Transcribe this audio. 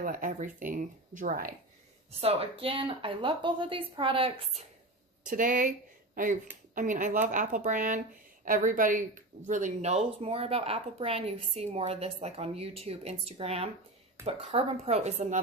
Let everything dry. So again, I love both of these products. Today, I mean, I love Apple Brand. Everybody really knows more about Apple Brand. You see more of this like on YouTube, Instagram, but CarbonPro is another.